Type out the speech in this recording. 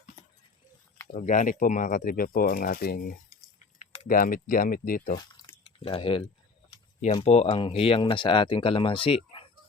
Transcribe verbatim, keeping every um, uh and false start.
Organic po mga katribya po ang ating gamit-gamit dito dahil yan po ang hiyang na sa ating kalamansi.